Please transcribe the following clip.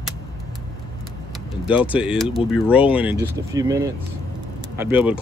And Delta will be rolling in just a few minutes. I'd be able to